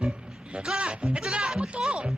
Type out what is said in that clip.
Cora! Ito na! Ano to?